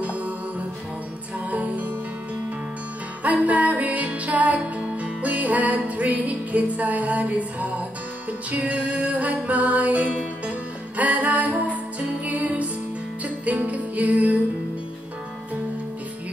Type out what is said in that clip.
Upon time. I married Jack, we had three kids, I had his heart, but you had mine. And I often used to think of you. If you